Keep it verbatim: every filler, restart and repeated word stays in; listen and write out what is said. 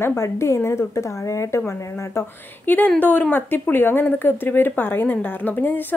Bud ചെയ്യുന്നതിന് തൊട്ട് താഴെയായിട്ട് മണ്ണാണ് കേട്ടോ. ഇതെന്തോ ഒരു മത്തിപ്പുളിയോ അങ്ങനെ എന്തൊക്കെ ഒത്തിരി പേര് പറയുന്നുണ്ടായിരുന്നു. അപ്പോൾ ഞാൻ